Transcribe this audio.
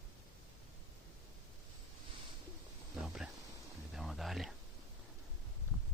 Добре, йдемо далі.